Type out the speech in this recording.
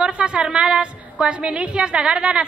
Forzas Armadas coas milicias da Garda.